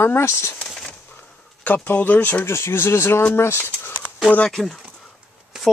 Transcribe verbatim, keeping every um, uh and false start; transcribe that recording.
Armrest, cup holders, or just use it as an armrest, or that can fold.